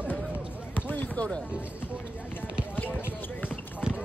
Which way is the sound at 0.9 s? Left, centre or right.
Left.